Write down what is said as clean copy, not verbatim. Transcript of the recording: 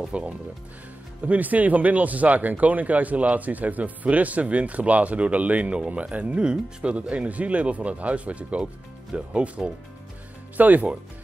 Veranderen. Het ministerie van Binnenlandse Zaken en Koninkrijksrelaties heeft een frisse wind geblazen door de leennormen. En nu speelt het energielabel van het huis wat je koopt de hoofdrol. Stel je voor,